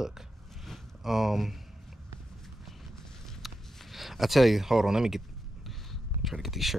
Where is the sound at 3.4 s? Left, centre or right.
Centre.